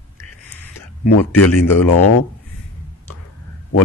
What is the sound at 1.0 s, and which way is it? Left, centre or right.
Speech, left.